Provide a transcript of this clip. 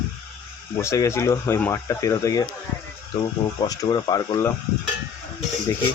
বসে গেছিলো ওই মাঠটা পেরোতে গিয়ে, তবু খুব কষ্ট করে পার করলাম। দেখি।